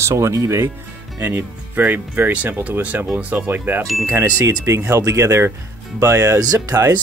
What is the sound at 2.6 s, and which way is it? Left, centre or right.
Speech, right.